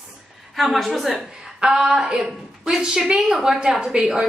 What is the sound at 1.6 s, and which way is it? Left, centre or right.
A woman's voice, centre.